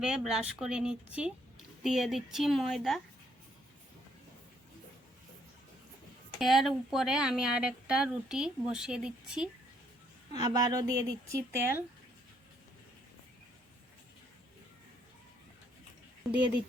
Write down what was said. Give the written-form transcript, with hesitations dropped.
Brush করে নিচ্ছি। দিয়ে দিচ্ছি ময়দা। এর উপরে আমি আর একটা রুটি বসিয়ে দিচ্ছি। আবারও দিয়ে দিচ্ছি তেল। দিয়ে দিচ্ছি।